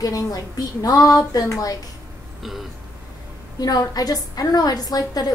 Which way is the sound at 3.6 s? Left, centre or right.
Left.